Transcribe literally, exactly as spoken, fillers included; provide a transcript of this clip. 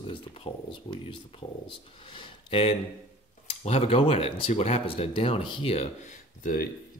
There's the poles. We'll use the poles. And we'll have a go at it and see what happens. Now down here, the,